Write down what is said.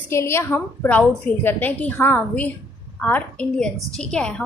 इसके लिए हम प्राउड फील करते हैं कि हाँ, we are Indians, ठीक है।